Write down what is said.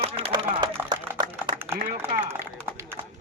ఒక్కరు కూడా ఈ యొక్క.